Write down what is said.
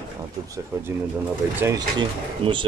A tu przechodzimy do nowej części. Muszę